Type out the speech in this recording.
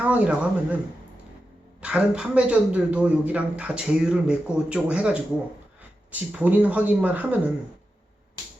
상황이라고 하면은 다른 판매점들도 여기랑 다 제휴를 맺고 어쩌고 해가지고 지 본인 확인만 하면은.